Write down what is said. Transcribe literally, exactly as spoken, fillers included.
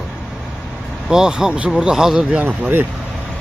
Bax, hamısı burada hazır dayanıblar. Ey.